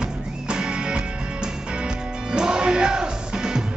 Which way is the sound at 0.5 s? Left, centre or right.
Centre.